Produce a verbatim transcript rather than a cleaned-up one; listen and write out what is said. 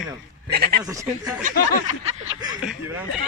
trescientos ochenta.